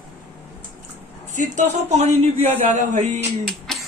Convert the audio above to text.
सीधा सा पानी नहीं पिया जा रहा भाई।